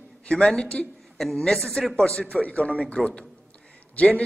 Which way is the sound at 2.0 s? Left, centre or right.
Left.